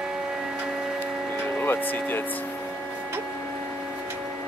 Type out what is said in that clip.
Wie rüberzieht jetzt.